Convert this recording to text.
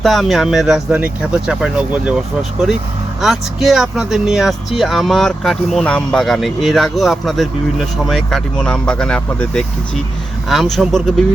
আমি আমের রাজধানী খ্যাত চাঁপাইনবাবগঞ্জে বসবাস করি। আজকে আপনাদের নিয়ে আসছি আমার কাটিমন আম বাগানে। এর আগেও আপনাদের বিভিন্ন সময়ে কাটিমন আম বাগানে আপনাদের দেখেছি, আম সম্পর্কে বিভিন্ন।